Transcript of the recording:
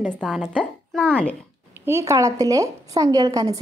സ്ഥാനത്ത് 4. ഈ കളത്തിലെ സംഖ്യകൾക്കനുസരിച്ച്.